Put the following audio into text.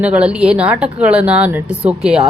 ದಿನಗಳಲ್ಲಿಯೇ ನಾಟಕಗಳನ್ನ ನಟಿಸೋಕೆ.